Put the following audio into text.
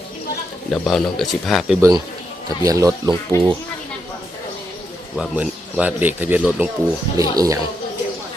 เดี๋ยวบ่าวน้องก็สิพาไปเบิงทะเบียนรถหลวงปู่ ว่าเหมือนว่าเลขทะเบียนรถหลวงปู่เลขอีหยัง